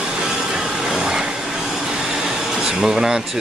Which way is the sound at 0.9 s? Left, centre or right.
Centre.